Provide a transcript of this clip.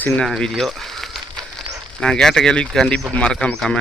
சின்ன வீடியோ. நான் கேட்ட கேள்விக்கு கண்டிப்பாக மறக்காமல் கமெண்ட்.